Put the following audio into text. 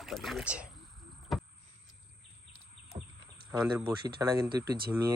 পালিয়েছে। আমাদের বড়শি টানা কিন্তু একটু ঝিমিয়ে।